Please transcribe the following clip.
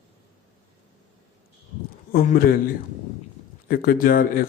Amreli 1001.